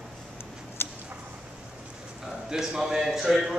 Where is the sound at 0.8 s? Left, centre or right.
Left.